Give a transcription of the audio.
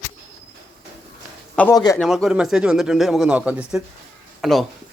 അപ്പോൾ ഓക്കെ, നമ്മൾക്കൊരു മെസ്സേജ് വന്നിട്ടുണ്ട്, നമുക്ക് നോക്കാം. ജസ്റ്റ് കണ്ടോ.